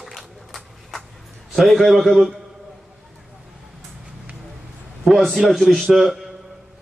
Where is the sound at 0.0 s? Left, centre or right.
Centre.